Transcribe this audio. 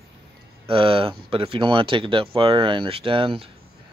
But if you don't want to take it that far, I understand.